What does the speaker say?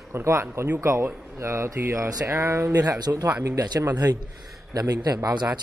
Còn các bạn có nhu cầu ấy, thì sẽ liên hệ với số điện thoại mình để trên màn hình để mình có thể báo giá.